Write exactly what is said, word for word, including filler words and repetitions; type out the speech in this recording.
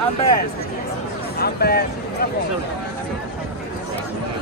Bene.